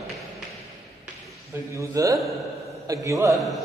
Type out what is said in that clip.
But user, a giver.